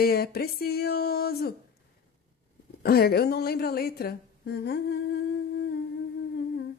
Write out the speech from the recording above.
É precioso. Ai, eu não lembro a letra.